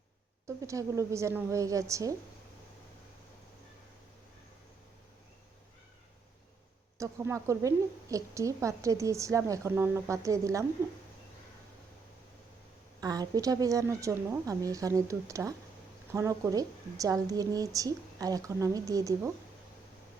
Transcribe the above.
তো পিঠাগুলো ভেজানো হয়ে গেছে। তো ক্ষমা করবেন, একটি পাত্রে দিয়েছিলাম, এখন অন্য পাত্রে দিলাম। আর পিঠা ভেজানোর জন্য আমি এখানে দুধটা ঘন করে জাল দিয়ে নিয়েছি। আর এখন আমি দিয়ে দিব।